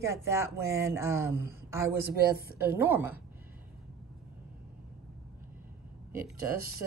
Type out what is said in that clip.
Got that when I was with Norma. It does.